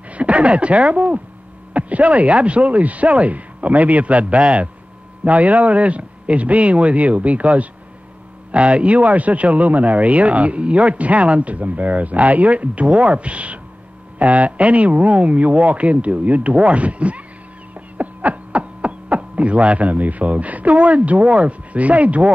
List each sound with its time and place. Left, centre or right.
0.1 s speech: right
17.7 s a sound: right
20.8 s speech: right